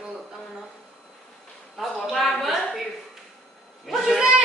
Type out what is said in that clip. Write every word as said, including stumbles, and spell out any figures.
I don't know. My voice Why what? What you say?